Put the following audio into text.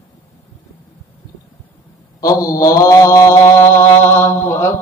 الله.